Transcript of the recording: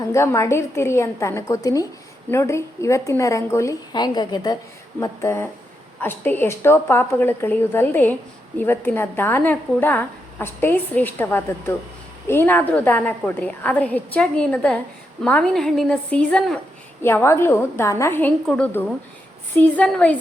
ಹಂಗೆ ಮಾಡಿರ್ತೀರಿ ಅಂತ ಅನ್ಕೋತೀನಿ. ನೋಡ್ರಿ, ಇವತ್ತಿನ ರಂಗೋಲಿ ಹೆಂಗಾಗ್ಯದ. ಮತ್ತು ಅಷ್ಟೇ ಎಷ್ಟೋ ಪಾಪಗಳು ಕಳೆಯುವುದಲ್ಲದೆ ಇವತ್ತಿನ ದಾನ ಕೂಡ ಅಷ್ಟೇ ಶ್ರೇಷ್ಠವಾದದ್ದು. ಏನಾದರೂ ದಾನ ಕೊಡ್ರಿ, ಆದರೆ ಹೆಚ್ಚಾಗಿ ಏನದ, ಮಾವಿನ ಹಣ್ಣಿನ ಸೀಸನ್ ಯಾವಾಗಲೂ ದಾನ ಹೆಂಗೆ ಕೊಡೋದು, ಸೀಸನ್ ವೈಸ್.